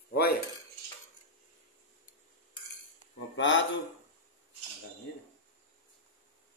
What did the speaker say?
Olha. Comprado.